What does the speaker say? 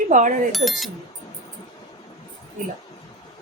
Border అయితే వచ్చింది ఇలా.